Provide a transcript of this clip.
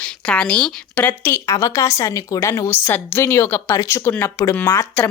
కానీ ప్రతి అవకాశాన్ని కూడా నువ్వు సద్వినియోగపరుచుకున్నప్పుడు మాత్రమే.